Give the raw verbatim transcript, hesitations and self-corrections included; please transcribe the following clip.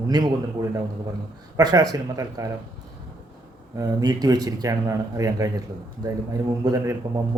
ഉണ്ണി മുകുന്ദൻ കൂടെ ഉണ്ടാവും എന്നൊക്കെ പറഞ്ഞു. പക്ഷേ ആ സിനിമ തൽക്കാലം നീട്ടി വെച്ചിരിക്കുകയാണെന്നാണ് അറിയാൻ കഴിഞ്ഞിട്ടുള്ളത്. എന്തായാലും അതിന് മുമ്പ് തന്നെ ചിലപ്പോൾ മമ്മൂ.